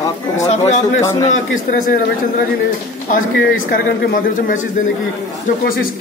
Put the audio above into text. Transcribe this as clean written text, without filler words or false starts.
आपको बहुत बहुत आपने सुना किस तरह से रविचंद्र जी ने आज के इस कार्यक्रम के माध्यम से मैसेज देने की जो कोशिश।